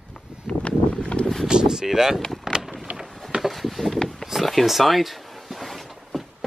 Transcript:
See there? Let's look inside.